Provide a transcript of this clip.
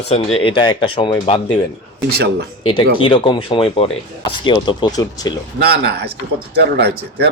যে এটা একটা সময় বাদ দিবেন ইনশাল্লাহ। এটা কি রকম সময় পরে? আজকেও তো প্রচুর ছিল। না না, আজকে কত 13টা হয়েছে।